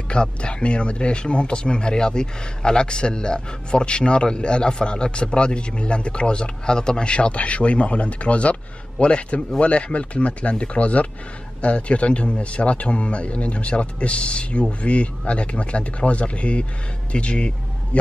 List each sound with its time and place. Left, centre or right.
0.1 s a man's voice: left